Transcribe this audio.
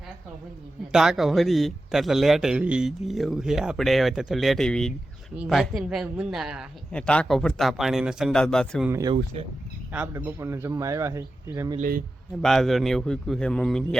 ટાંકો ભરી ત્યાં તો લેટ આવી ગઈ એવું છે. આપણે આવ્યા ત્યાં તો લેટ આવી ગઈ. એ ટાંકો ભરતા પાણીનો સંડાસ બાથરૂમ એવું છે. આપણે બપોરનું જમવા આવ્યા છે તે જમી લઈ. બાજરો ને એવું સૂક્યું છે મમ્મીની.